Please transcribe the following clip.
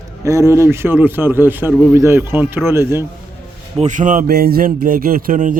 Eğer öyle bir şey olursa arkadaşlar bu vidayı kontrol edin. Boşuna benzin regülatörünüzü.